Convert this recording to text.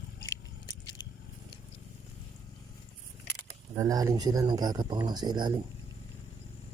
Malalalim sila, nanggagapang lang sa ilalim.